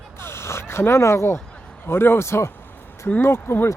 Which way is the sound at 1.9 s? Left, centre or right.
Left.